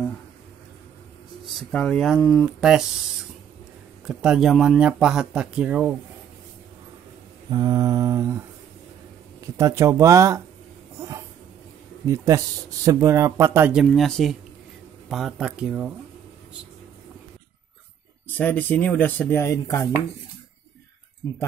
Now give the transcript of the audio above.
Sekalian tes ketajamannya pahat Takiro. Kita coba dites seberapa tajamnya sih pahat Takiro. Saya di sini udah sediain kayu, entah.